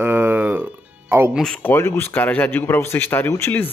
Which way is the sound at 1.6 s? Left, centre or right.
Left.